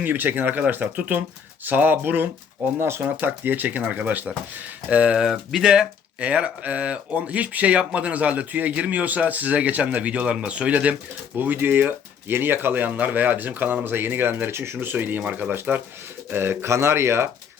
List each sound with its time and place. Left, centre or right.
0.0 s speech: right
5.2 s speech: centre; by 17.2 s right